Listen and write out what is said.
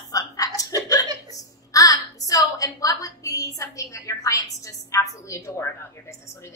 Fun fact. So, and what would be something that your clients just absolutely adore about your business? What do